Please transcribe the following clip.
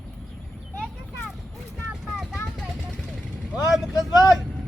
এই যে স্যার, ওই যে আব্বা জাল বাইতাছে। ওই মুকেশ ভাই।